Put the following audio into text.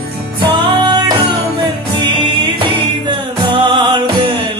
വാഴുമെൻ ജീവിത നാളുകൾ.